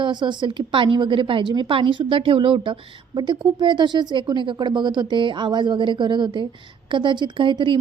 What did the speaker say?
असं असेल की पाणी वगैरे पाहिजे. मी पाणीसुद्धा ठेवलं होतं, बट ते खूप वेळ तसेच एकूण एकाकडे बघत होते, आवाज वगैरे करत होते. कदाचित काहीतरी.